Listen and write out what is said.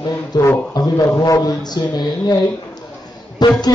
Momento aveva ruoli insieme ai miei, perché.